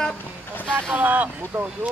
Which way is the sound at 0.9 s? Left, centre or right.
Right.